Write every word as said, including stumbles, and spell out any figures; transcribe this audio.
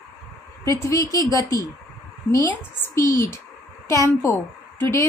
पृथ्वी की गति means speed, tempo. Today.